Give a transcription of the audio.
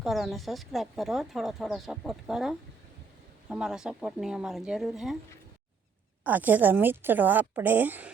કરો અને સબસ્ક્રાઈબ કરો, થોડો થોડો સપોર્ટ કરો. તમારા સપોર્ટની અમારે જરૂર છે. આજે તો મિત્રો આપણે.